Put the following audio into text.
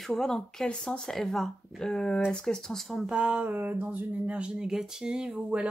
Il faut voir dans quel sens elle va. Est-ce qu'elle ne se transforme pas dans une énergie négative ou alors